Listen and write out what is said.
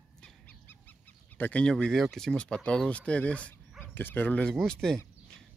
Pequeño video que hicimos para todos ustedes, que espero les guste.